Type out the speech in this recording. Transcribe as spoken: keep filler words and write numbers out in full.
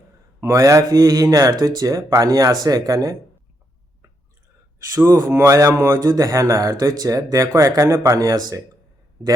ময়া ফি হিনা অর্থ হচ্ছে পানি আছে এখানে। সুফ ময়া মজুদ হেনা অর্থ হচ্ছে দেখো, এখানে পানি আছে।